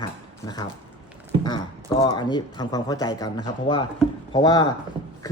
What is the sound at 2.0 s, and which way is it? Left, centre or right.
A man's voice, centre.